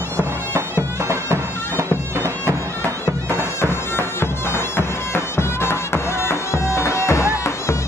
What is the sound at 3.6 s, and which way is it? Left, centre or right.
Bagpipes, left.